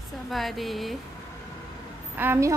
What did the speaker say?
ສະບາຍດີ. ມີ